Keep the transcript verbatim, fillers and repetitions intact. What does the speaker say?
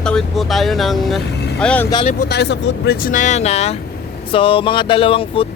Tawid po tayo ng, ayun, galing po tayo sa footbridge na yan ha. So mga dalawang foot.